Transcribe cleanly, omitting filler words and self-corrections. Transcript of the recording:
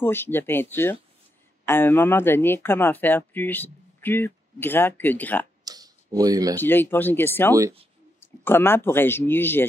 Couche de peinture. À un moment donné, comment faire plus gras que gras? Oui, mais. Puis là, il te pose une question. Oui. Comment pourrais-je mieux gérer?